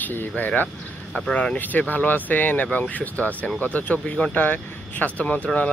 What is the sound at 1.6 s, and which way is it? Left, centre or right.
Speech, left.